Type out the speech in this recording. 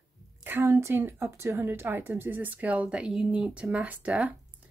Counting up to 100 items is a skill that you need to master.